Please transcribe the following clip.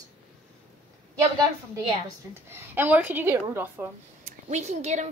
Yeah, we got it from Dave and Buster's. And where could you get Rudolph from? We can get him.